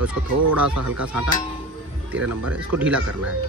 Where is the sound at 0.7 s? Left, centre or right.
Right.